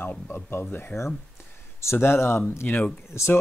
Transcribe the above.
Out above the hair. So that, you know, so